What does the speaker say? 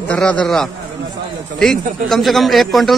धर्रा धर्रा, ठीक, कम से कम 1 क्विंटल।